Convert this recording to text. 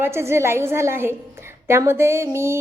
जे लाईव्ह झालं आहे त्यामध्ये मी.